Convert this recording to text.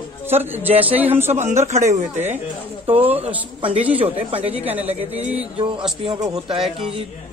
Sir जैसे ही हम सब अंदर खड़े हुए थे तो पंडित जी जो थे, पंडित जी कहने लगे थे जो अस्थियों का होता है कि जी।